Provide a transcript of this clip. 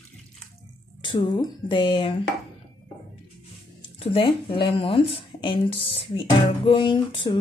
to the lemons, and we are going to